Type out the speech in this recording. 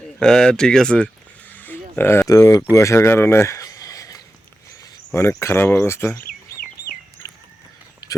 হ্যাঁ, ঠিক আছে। হ্যাঁ, তো কুয়াশার কারণে অনেক খারাপ অবস্থা।